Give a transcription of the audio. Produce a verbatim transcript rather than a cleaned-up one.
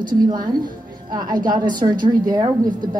To Milan. Uh, I got a surgery there with the best.